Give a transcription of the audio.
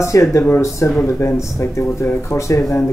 Last year there were several events, like there was the Corsair event, the